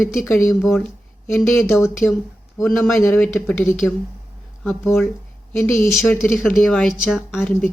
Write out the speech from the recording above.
എത്തിക്കഴിയുമ്പോൾ എന്റെ ഈ ദൗത്യം പൂർണ്ണമായി നിറവേറ്റപ്പെട്ടിരിക്കും. അപ്പോൾ എന്റെ ഈശോ തിരുഹൃദയ വാഴ്ച ആരംഭിക്കും.